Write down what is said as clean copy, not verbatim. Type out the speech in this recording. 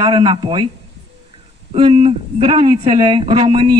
Înapoi, în granițele României.